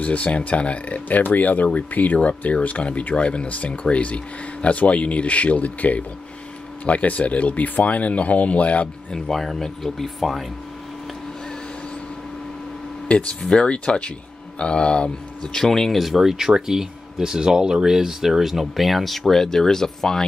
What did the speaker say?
This antenna. Every other repeater up there is going to be driving this thing crazy. That's why you need a shielded cable. Like I said, it'll be fine in the Homelab environment. You'll be fine. It's very touchy. The tuning is very tricky. This is all there is. There is no band spread. There is a fine